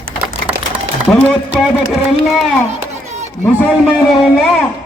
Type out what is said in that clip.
ಭಯೋತ್ಪಾದಕರೆಲ್ಲ ಮುಸಲ್ಮಾನರಲ್ಲ.